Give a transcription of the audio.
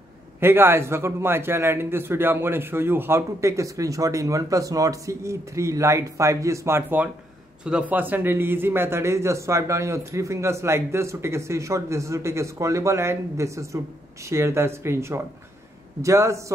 Hey guys, welcome to my channel, and in this video I'm going to show you how to take a screenshot in OnePlus Nord CE3 Lite 5G smartphone. So the first and really easy method is just swipe down your three fingers like this to take a screenshot. This is to take a scrollable and this is to share the screenshot. Just